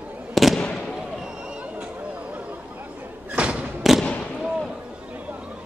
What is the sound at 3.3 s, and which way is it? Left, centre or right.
Thump, right.